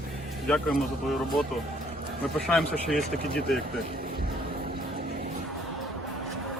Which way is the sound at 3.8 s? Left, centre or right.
Right.